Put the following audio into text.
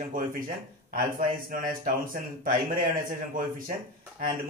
Coefficient. Alpha is known as Townsend primary ionization coefficient and